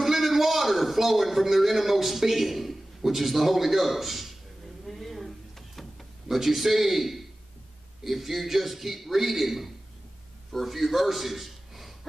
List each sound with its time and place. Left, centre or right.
0.0 s a man's voice: centre
4.8 s a sound: centre
6.2 s a man's voice: centre